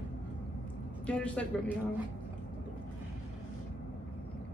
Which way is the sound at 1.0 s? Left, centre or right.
Centre.